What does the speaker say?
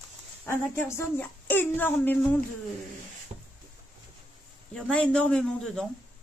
Anna Carlson, il y a énormément de... Il y en a énormément dedans.